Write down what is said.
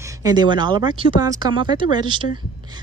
And then when all of our coupons come off at the register,